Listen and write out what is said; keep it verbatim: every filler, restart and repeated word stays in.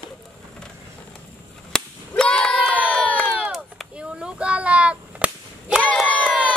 Blue. Yellow color. Yellow.